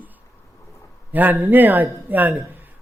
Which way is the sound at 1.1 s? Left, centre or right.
Right.